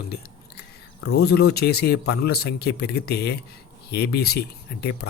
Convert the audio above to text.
రోజులో చేసే పనుల సంఖ్య పెరిగితే ABC అంటే.